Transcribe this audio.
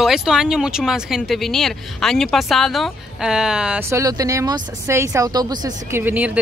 Este año mucho más gente venir. Año pasado solo tenemos 6 autobuses que venir de